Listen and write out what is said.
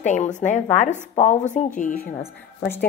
Temos, né, vários povos indígenas. Nós temos